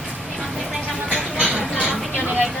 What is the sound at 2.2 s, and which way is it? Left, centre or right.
Vehicle, right.